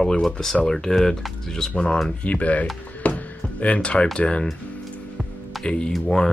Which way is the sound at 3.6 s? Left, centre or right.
Left.